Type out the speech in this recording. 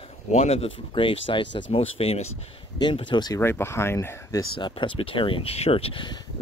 One of the grave sites that's most famous in Potosi, right behind this Presbyterian church.